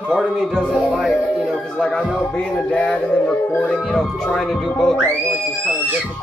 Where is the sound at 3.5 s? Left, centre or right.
Centre.